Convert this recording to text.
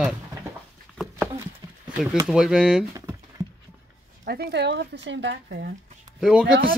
Like there's the white van. I think they all have the same back van. They all got the